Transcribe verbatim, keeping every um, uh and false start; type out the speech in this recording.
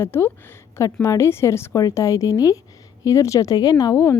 ಅದು ಕಟ್ ಮಾಡಿ ಸೇರಿಸ್ಕೊಳ್ತಾ ಇದ್ದೀನಿ. ಇದ್ರ ಜೊತೆಗೆ ನಾವು.